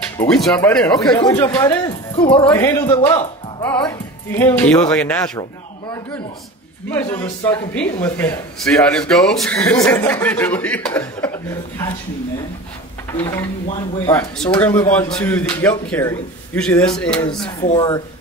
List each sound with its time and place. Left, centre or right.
0.2 s a man's voice: centre
6.9 s speech: centre
13.2 s a man's voice: centre
17.6 s speech: centre